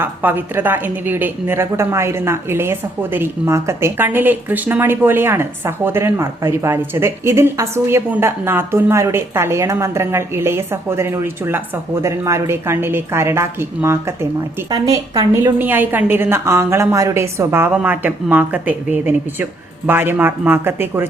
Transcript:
പവിത്രത എന്നിവയുടെ നിറകുടമായിരുന്ന ഇളയ സഹോദരി മാക്കത്തെ കണ്ണിലെ കൃഷ്ണമണി പോലെയാണ് സഹോദരന്മാർ പരിപാലിച്ചത്. ഇതിൽ അസൂയ പൂണ്ട നാത്തൂന്മാരുടെ തലയണ മന്ത്രങ്ങൾ ഇളയ സഹോദരനൊഴിച്ചുള്ള സഹോദരന്മാരുടെ കണ്ണിലെ കരടാക്കി മാക്കത്തെ മാറ്റി. തന്നെ കണ്ണിലുണ്ണിയായി കണ്ടിരുന്ന ആങ്ങളമാരുടെ സ്വഭാവമാറ്റം മാക്കത്തെ വേദനിപ്പിച്ചു. ഭാര്യമാർ മാക്കത്തെക്കുറിച്ച്